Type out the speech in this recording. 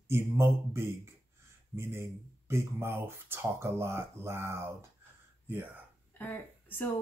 Emote big, meaning big mouth, talk a lot, loud. Yeah. All right. So